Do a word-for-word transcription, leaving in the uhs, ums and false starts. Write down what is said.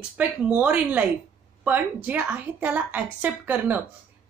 Expect more in life, पण जे आहे त्याला ॲक्सेप्ट करणं.